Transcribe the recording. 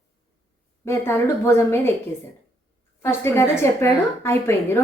బేతాళుడు భుజం మీద ఎక్కేశాడు. ఫస్ట్ కథ చెప్పాడు, అయిపోయింది.